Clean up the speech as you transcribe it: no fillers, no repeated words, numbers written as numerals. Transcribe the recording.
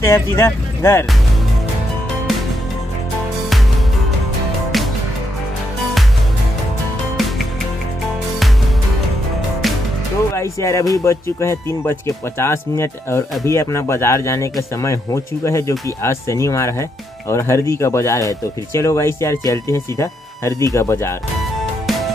हैं सीधा घर। तो गाइस यार अभी बज चुका है 3:50 और अभी अपना बाजार जाने का समय हो चुका है, जो कि आज शनिवार है और हरदी का बाजार है। तो फिर चलो गाइस यार चलते हैं सीधा हरदी का बाजार।